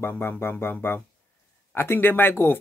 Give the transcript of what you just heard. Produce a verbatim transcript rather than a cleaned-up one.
Bam, bam, bam, bam, bam. I think they might go.